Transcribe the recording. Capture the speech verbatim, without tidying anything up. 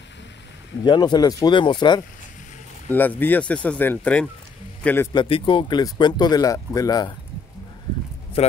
Ya no se les pude mostrar las vías esas del tren que les platico, que les cuento de la, de la.